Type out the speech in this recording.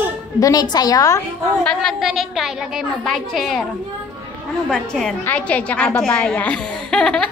Donate sa'yo? Pag mag-donate ka, ilagay mo butcher. Ano ba, chair? Archer, tsaka Archer. Babaya.